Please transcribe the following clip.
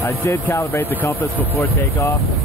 I did calibrate the compass before takeoff.